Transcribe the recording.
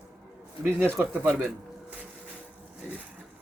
Business করতে পারবেন।